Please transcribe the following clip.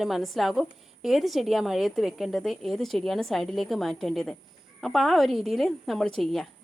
മനസ്സിലാകും ഏത് ചെടിയാണ് മഴയത്ത് വെക്കേണ്ടത്, ഏത് ചെടിയാണ് സൈഡിലേക്ക് മാറ്റേണ്ടത്. അപ്പോൾ ആ ഒരു രീതിയിൽ നമ്മൾ ചെയ്യുക.